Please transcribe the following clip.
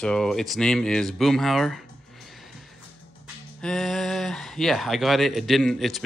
So its name is Boomhowler. Yeah, I got it. It's